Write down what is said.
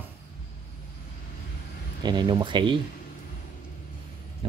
Cây này nụ mặt khỉ.